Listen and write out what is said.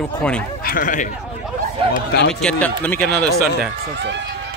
Recording. All right. Let me get another sunset. Sunset.